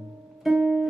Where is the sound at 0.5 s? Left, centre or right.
Centre.